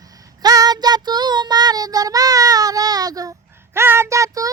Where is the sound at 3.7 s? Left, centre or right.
Right.